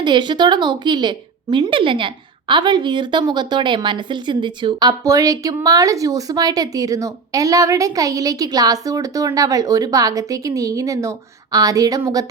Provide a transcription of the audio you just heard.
ദേഷ്യത്തോടെ നോക്കിയില്ലേ? മിണ്ടില്ല ഞാൻ. അവൾ വീർത്ത മുഖത്തോടെ മനസ്സിൽ ചിന്തിച്ചു. അപ്പോഴേക്കും മാളു ജ്യൂസുമായിട്ട് എത്തിയിരുന്നു. എല്ലാവരുടെയും കയ്യിലേക്ക് ഗ്ലാസ് കൊടുത്തുകൊണ്ട് അവൾ ഒരു ഭാഗത്തേക്ക് നീങ്ങി നിന്നു. ആദിയുടെ മുഖത്ത്.